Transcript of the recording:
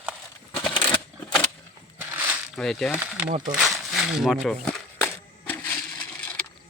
আর এটা মটর। মটর।